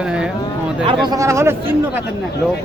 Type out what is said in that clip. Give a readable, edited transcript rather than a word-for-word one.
আমাদের আর বছর হলে চিহ্ন পাতেন না। লোক।